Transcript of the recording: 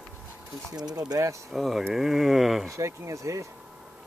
You see a little bass. Oh yeah. Shaking his head.